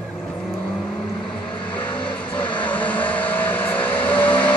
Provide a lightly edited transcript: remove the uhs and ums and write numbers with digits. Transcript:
(no speech)